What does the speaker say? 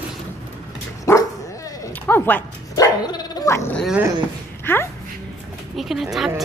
Oh, what? What? Huh? You going to talk to